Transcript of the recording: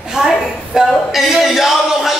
Hi, fella. And y'all know how.